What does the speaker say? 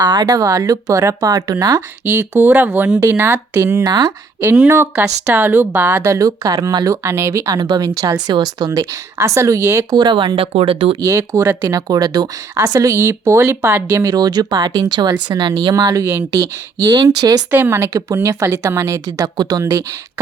ఆడవాళ్ళు పొరపాటున ఈ కూర వండినా తిన్నా ఎన్నో కష్టాలు, బాధలు, కర్మలు అనేవి అనుభవించాల్సి వస్తుంది. అసలు ఏ కూర వండకూడదు, ఏ కూర తినకూడదు, అసలు ఈ పోలిపాడ్యమి రోజు పాటించవలసిన నియమాలు ఏంటి, ఏం చేస్తే మనకి పుణ్య ఫలితం అనేది దక్కుతుంది.